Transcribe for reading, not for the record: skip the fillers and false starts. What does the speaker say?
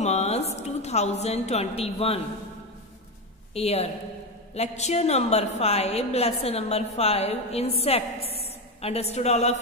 Months 2021 year. Lecture number 5, lesson number 5, insects. Understood all of